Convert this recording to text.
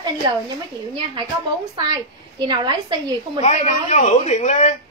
XL nha mấy chị nha, hãy có 4 size. Chị nào lấy size gì không mình size đó. Cho Hữu Thiện Lê.